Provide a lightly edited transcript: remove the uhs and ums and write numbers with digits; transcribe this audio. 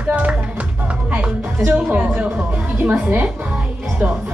はい、情報いきますね。ちょっと。